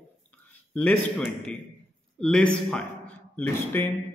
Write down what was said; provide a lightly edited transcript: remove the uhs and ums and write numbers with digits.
Less 20, less 5, less 10.